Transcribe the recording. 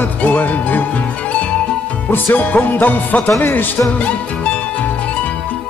De boêmio, por seu condão fatalista.